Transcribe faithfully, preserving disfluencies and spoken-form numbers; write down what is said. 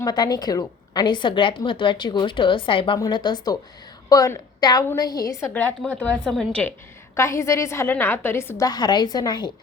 मताने खेळू. आणि सगळ्यात महत्त्वाची गोष्ट सायबा म्हणत असतो, पण त्याहूनही सगळ्यात महत्त्वाचं म्हणजे काही जरी झालं ना तरीसुद्धा हरायचं नाही.